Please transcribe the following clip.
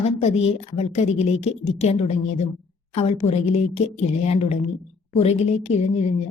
അവൻ പതിയെ അവൾക്കരികിലേക്ക് ഇരിക്കാൻ തുടങ്ങിയതും അവൾ പുറകിലേക്ക് ഇഴയാൻ തുടങ്ങി. പുറകിലേക്ക് ഇഴഞ്ഞിഴഞ്ഞ്.